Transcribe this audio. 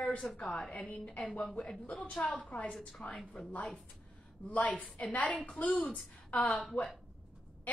Of God. And when a little child cries, it's crying for life. Life. And that includes what